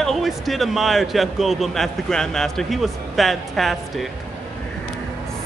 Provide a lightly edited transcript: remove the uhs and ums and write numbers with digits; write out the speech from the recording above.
I always did admire Jeff Goldblum as the Grandmaster. He was fantastic.